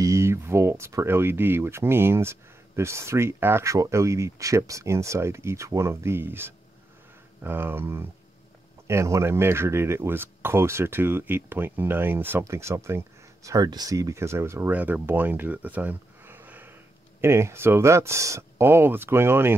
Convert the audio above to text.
volts per LED, which means there's 3 actual LED chips inside each one of these. And when I measured it, it was closer to 8.9 something something. It's hard to see because I was rather blinded at the time. Anyway, so that's all that's going on in